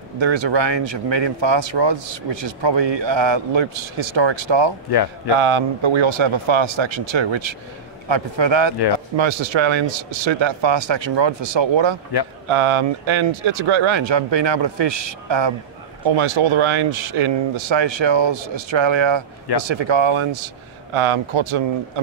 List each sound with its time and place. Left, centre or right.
0.2 s speech: right
4.9 s a man's voice: left
5.4 s speech: right